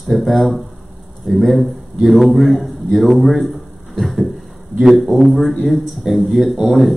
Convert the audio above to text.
Step out. Amen. Get over it. Get over it. Get over it and get on it.